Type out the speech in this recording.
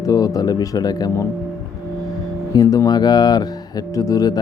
তো তাহলে বিষয়টা কেমন, কিন্তু মাগার একটু দূরে।